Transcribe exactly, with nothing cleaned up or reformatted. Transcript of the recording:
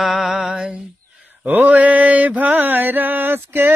ও এই ভাইরাসকে।